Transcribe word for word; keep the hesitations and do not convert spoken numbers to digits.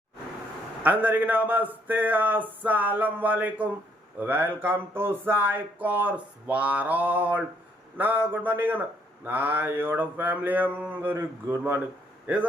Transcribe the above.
అందరికి నమస్తే, అస్సలం వాలేకుం. Welcome to Sai Cars World. నా గుడ్ మార్నింగ్ అన్న, నా ఏడు ఫ్యామిలీ అందరికి గుడ్ మార్నింగ్. ఏ.